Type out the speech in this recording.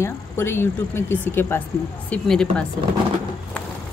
पूरे यूट्यूब में किसी के पास नहीं, सिर्फ मेरे पास है।